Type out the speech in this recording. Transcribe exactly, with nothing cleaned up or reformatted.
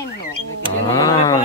Ah.